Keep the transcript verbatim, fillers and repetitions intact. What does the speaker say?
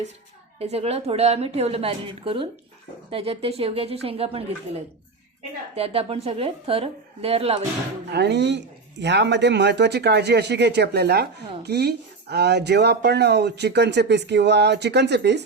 हे सगळं थोडं आम्ही ठेवलं मॅरिनेट करून. त्याच्यात ते शेवग्याच्या शेंगा पण घेतलेल्या आहेत. त्यात आपण सगळे थर लेअर लावायचे पूर्ण. आणि ह्यामध्ये महत्वाची काळजी अशी घ्यायची आपल्याला की अ, जेव्हा आपण चिकनचे पीस किंवा चिकनचे पीस.